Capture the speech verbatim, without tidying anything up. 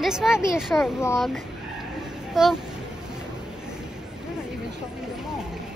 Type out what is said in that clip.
This might be a short vlog. Well, You're not even showing the mall.